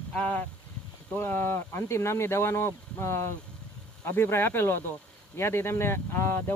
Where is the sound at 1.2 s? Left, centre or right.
Left.